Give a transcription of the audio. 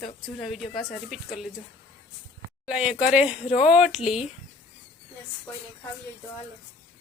તો જૂના વિડીયો પાછા રિપીટ કરી લેજો. અહીંયા કરે રોટલી. યસ, કોઈને ખાવી હોય તો હાલો.